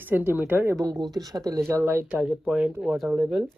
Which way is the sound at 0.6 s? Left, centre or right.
Right.